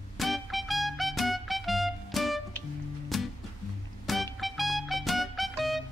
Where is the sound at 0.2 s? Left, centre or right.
Centre.